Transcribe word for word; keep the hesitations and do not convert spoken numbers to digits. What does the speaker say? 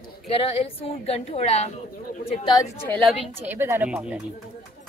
ગરમ એટલે સૂંઠ, ગંઠોડા છે, તજ છે, લવિંગ છે, એ બધાનો પાવડર.